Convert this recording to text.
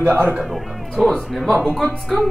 があるかどうかとか。そうですね。まあ僕は掴ん